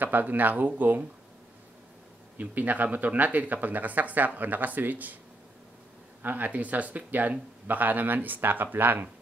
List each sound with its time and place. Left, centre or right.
0.0 s speech: right
2.3 s speech: right
6.2 s speech: right